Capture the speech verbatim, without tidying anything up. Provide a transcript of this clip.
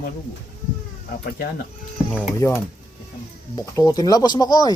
Malugo. Apat yan. Oh, yan. Buktutin la, Boss Makoy.